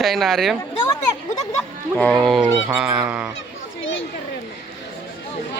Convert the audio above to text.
है ना आर्यन? ओ हाँ।